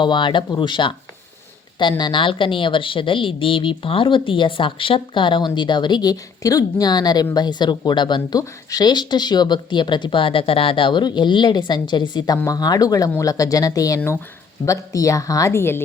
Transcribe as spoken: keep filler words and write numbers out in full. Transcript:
ಪವಾಡ ಪುರುಷ. ತನ್ನ ನಾಲ್ಕನೆಯ ವರ್ಷದಲ್ಲಿ ದೇವಿ ಪಾರ್ವತಿಯ ಸಾಕ್ಷಾತ್ಕಾರ ಹೊಂದಿದ ಅವರಿಗೆ ತಿರುಜ್ಞಾನರೆಂಬ ಹೆಸರು ಕೂಡ ಬಂತು. ಶ್ರೇಷ್ಠ ಶಿವಭಕ್ತಿಯ ಪ್ರತಿಪಾದಕರಾದ ಅವರು ಎಲ್ಲೆಡೆ ಸಂಚರಿಸಿ ತಮ್ಮ ಹಾಡುಗಳ ಮೂಲಕ ಜನತೆಯನ್ನು ಭಕ್ತಿಯ ಹಾದಿಯಲ್ಲಿ.